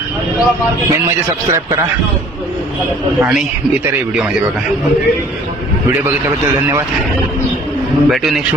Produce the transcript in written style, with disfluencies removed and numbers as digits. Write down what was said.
Main म्हणजे subscribe करा आणि इतरही व्हिडिओ माझे बघा. व्हिडिओ बघितल्याबद्दल धन्यवाद. भेटू नेक्स्ट.